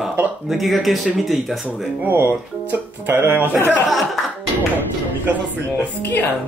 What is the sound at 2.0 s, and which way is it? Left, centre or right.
Speech, right.